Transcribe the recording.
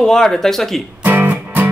Order tá isso aqui.